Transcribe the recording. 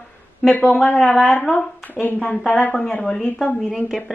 Me pongo a grabarlo, encantada con mi arbolito. Miren qué